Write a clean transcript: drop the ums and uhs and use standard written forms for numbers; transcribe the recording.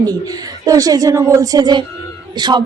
তো সেই জন্য বলছে যে সব।